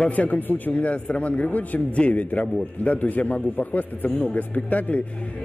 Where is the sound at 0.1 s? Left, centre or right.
Left.